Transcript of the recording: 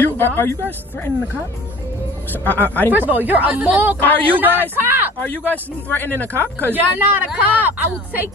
Are you guys threatening the cop? So I didn't. First of all, you're a mall cop. Are you guys? Are you guys threatening a cop? Cause you're not a cop. I will take.